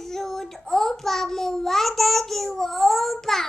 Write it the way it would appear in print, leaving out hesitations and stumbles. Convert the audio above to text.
Opa, Opa.